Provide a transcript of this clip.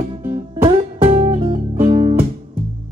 (no speech)